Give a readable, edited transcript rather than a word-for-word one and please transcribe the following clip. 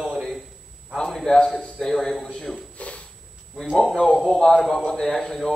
How many baskets they are able to shoot. We won't know a whole lot about what they actually know.